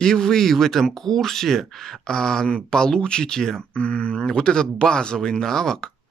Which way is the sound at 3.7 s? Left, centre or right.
Left.